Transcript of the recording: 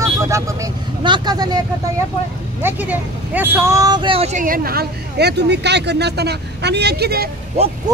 सुद्दां तुमी नाका जालें हें करता. हें पळय, हें कितें, हें सगळें अशें हें नाल हें तुमी कांय करनासतना. आनी हें कितें हो.